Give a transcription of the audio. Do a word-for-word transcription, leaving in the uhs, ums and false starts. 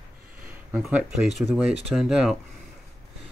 I'm quite pleased with the way it's turned out.